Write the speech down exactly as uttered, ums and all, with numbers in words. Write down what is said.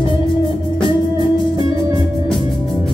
(no speech)